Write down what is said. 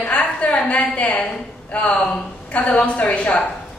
After I met Dan, cut the long story short,